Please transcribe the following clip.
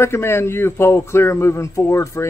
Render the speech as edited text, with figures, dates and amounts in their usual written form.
Recommend UPOL Clear moving forward for